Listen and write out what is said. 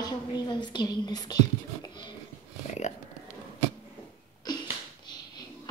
I can't believe I was giving this gift. There we go.